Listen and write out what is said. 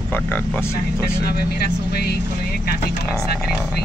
Para acá el pasito, La gente de una vez mira su vehículo y es casi con el sacrificio.